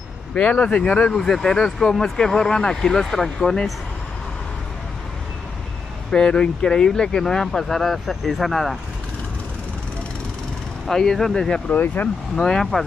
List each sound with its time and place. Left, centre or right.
0.3 s speech: left; by 3.6 s centre
6.1 s speech: centre
10.9 s speech: centre
11.7 s speech: left
12.4 s speech: centre